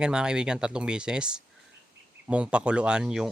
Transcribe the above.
Mga kaibigan, tatlong beses mong pakuluan yung